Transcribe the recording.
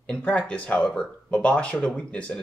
In practice, however, Mabaa showed a weakness in